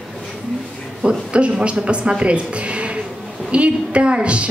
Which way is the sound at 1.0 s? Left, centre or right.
Right.